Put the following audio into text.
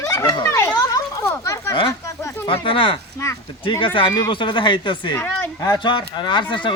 হ্যাঁ, পারতা না? তো ঠিক আছে, আমি বস্তুটা দেখাইতেছি। হ্যাঁ, চল। আর চেষ্টা।